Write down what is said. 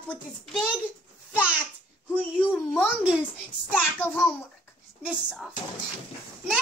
With this big, fat, humongous stack of homework. This is awful.